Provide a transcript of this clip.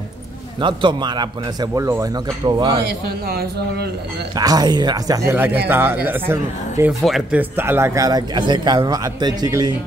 No tomar a ponerse bolo, sino que probar. No, eso no, eso solo Ay, se hace la que está. Qué fuerte está la cara que hace, calmate, chiclín.